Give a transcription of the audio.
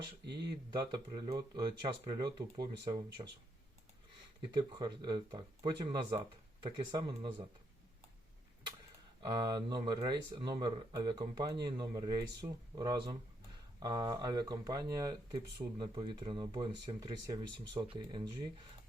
І дата прильоту, час прильоту по місцевому часу. І тип так. Потім назад. Таке саме назад. Номер авіакомпанії, номер рейсу разом. Авіакомпанія, тип судна повітряного Boeing 737-800 NG.